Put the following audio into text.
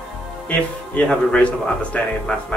If you have a reasonable understanding of mathematics,